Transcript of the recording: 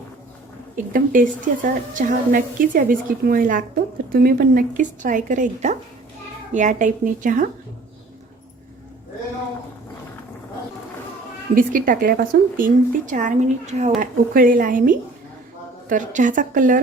एकदम टेस्टी असा चहा नक्कीच या बिस्किटमुळे लागतो, तर तुम्ही पण नक्कीच ट्राय करा एकदा या टाईपने चहा. बिस्किट टाकल्यापासून 3 ते 4 मिनिट चहा उकळलेला आहे मी. तर चहाचा कलर.